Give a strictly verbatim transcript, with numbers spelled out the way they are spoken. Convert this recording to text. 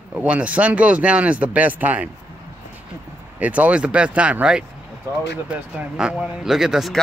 When the sun goes down is the best time. It's always the best time, right? It's always the best time. You Uh, don't want anybody to see look at the sky.